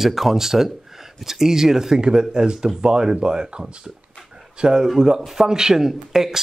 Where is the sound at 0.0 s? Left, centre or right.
Centre.